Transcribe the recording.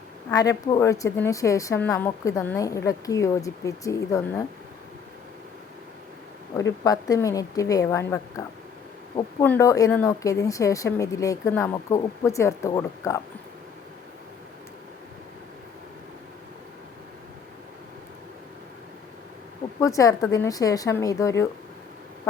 അരപ്പ് ഒഴിച്ചതിന് ശേഷം നമുക്കിതൊന്ന് ഇളക്കി യോജിപ്പിച്ച് ഇതൊന്ന് ഒരു 10 മിനിറ്റ് വേവാൻ വെക്കാം. ഉപ്പുണ്ടോ എന്ന് നോക്കിയതിന് ശേഷം ഇതിലേക്ക് നമുക്ക് ഉപ്പ് ചേർത്ത് കൊടുക്കാം. ഉപ്പ് ചേർത്തതിന് ശേഷം ഇതൊരു